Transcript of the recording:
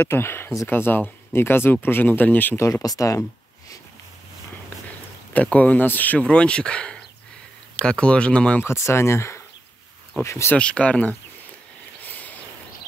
Это заказал. И газовую пружину в дальнейшем тоже поставим. Такой у нас шеврончик, как ложа на моем Хатсане. В общем, все шикарно.